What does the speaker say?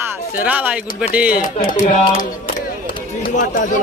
সেরা ভাই, good batting.